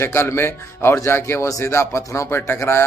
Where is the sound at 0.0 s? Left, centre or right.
Left.